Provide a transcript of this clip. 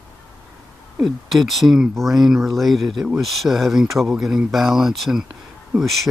It did seem brain related. It was having trouble getting balance, and it was